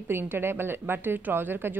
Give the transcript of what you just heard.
printed है, but trouser का जो